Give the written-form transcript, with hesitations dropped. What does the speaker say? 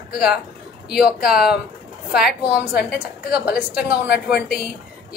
చక్కగా ఈ యొక్క ఫ్యాట్ వార్మ్స్ అంటే చక్కగా బలిష్టంగా ఉన్నటువంటి.